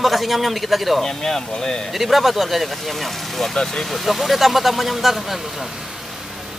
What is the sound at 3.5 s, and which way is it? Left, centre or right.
Speech, centre.